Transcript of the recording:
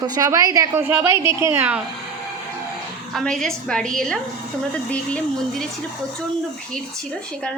সবাই দেখো, সবাই দেখে নাও। আমরা এই জাস্ট বাড়ি এলাম। তোমরা তো দেখলে মন্দিরে ছিল প্রচণ্ড ভিড় ছিল, সে কারণে।